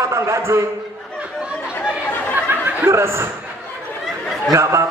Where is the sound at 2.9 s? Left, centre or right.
Right.